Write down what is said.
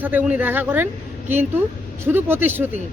সাথে উনি দেখা করেন, কিন্তু শুধু প্রতিশ্রুতি।